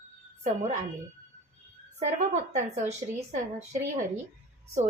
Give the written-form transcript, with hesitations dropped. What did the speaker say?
समोर आले. सर्व भक्तांसह श्रीहरी.